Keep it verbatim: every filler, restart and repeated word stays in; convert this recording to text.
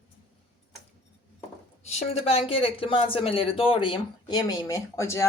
Şimdi ben gerekli malzemeleri doğrayayım. Yemeğimi ocağa.